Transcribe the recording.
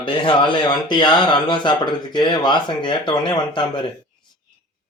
அப்படியே ஆளே வந்துட்டியா அல்வா சாப்பிட்றதுக்கு? வாசம் கேட்ட உடனே வந்துட்டான் பாரு.